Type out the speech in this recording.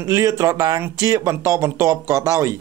លាតត្រដាងជាបន្តបន្ទាប់ក៏ដោយ។